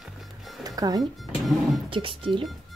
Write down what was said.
Ткань, текстиль.